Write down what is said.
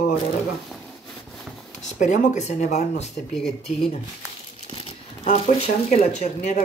Ora, raga. Speriamo che se ne vanno ste pieghettine. Ah, poi c'è anche la cerniera.